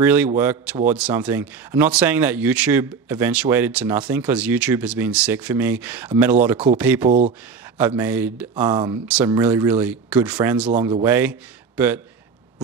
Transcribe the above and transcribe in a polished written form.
Really work towards something. I'm not saying that YouTube eventuated to nothing, because YouTube has been sick for me. I've met a lot of cool people. I've made some really, really good friends along the way. But